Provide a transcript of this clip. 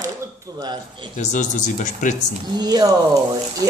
דו זאלסט דאס איבערשפריצן. יא.